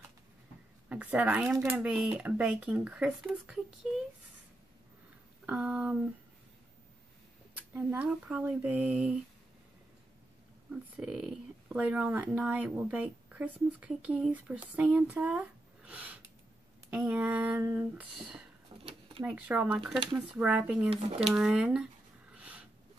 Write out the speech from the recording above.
Like I said, I am going to be baking Christmas cookies. And that'll probably be, let's see, later on that night we'll bake Christmas cookies for Santa. And make sure all my Christmas wrapping is done.